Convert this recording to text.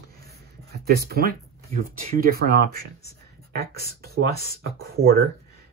At this point, you have two different options. X plus a quarter.